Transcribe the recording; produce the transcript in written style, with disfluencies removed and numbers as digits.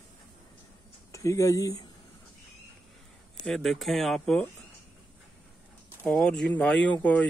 ठीक है जी, ये देखें आप। और जिन भाइयों को।